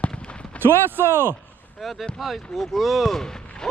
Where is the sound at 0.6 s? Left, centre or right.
Right.